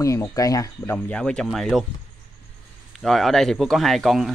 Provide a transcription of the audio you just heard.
0.000 một cây ha, đồng giá với trong này luôn. Rồi ở đây thì Phước có hai con.